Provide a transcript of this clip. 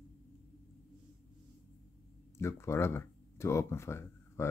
Look forever to open.